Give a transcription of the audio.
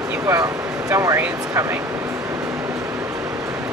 You will. Don't worry, it's coming.